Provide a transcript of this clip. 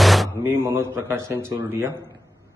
मी Manoj प्रकाश Chordia.